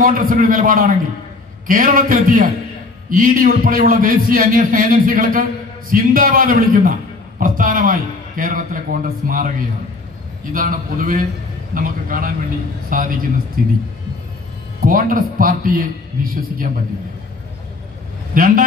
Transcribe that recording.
കോൺഗ്രസിന്റെ ഒരു നിലപാടാണെങ്കിൽ കേരളത്തിലെത്തിയാൽ ED ഉൾപ്പെടെയുള്ള ദേശീയ അന്വേഷണ ഏജൻസികൾക്ക് സിന്ദാബാദ് വിളിക്കുന്ന പ്രസ്ഥാനമായി കേരളത്തിലെ കോൺഗ്രസ് മാറുകയാണ്. ഇതാണ് പൊതുവെ നമുക്ക് കാണാൻ വേണ്ടി സാധിക്കുന്ന സ്ഥിതി. കോൺഗ്രസ് പാർട്ടിയെ വിശ്വസിക്കാൻ പറ്റില്ല.